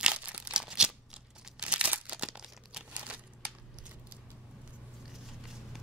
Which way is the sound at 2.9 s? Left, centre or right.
Right.